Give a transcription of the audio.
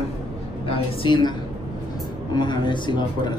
La vecina. Vamos a ver si va por